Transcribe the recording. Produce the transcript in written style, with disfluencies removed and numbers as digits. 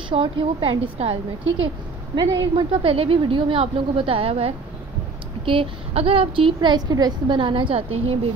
Short है वो pant style में, ठीक है। मैंने एक मरतबा पहले भी वीडियो में आप लोगों को बताया हुआ है कि अगर आप चीप प्राइस के ड्रेसेस बनाना चाहते हैं।